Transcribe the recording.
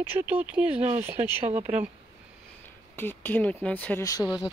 Что-то вот не знаю, сначала прям кинуть нас решил этот.